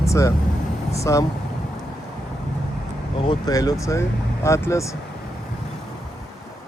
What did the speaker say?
Це сам готель оцей Атляс.